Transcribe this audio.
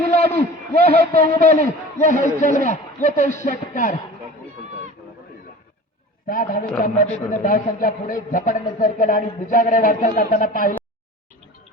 खिलाडी, ये है बाहुबली, ये है जलवा, येतोय षटकार. 6 धावेच्या मदतीने धावसंख्या पुढे झपाट्याने सरकेल आणि विजयाकडे वाटचाल करताना पाहिलं.